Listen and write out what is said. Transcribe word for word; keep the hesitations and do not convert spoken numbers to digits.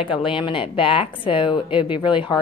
Like a laminate back, so it would be really hard.